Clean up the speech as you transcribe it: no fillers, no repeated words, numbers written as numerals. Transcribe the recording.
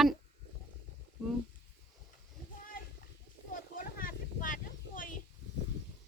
ตัวละ50 บาทยังสวย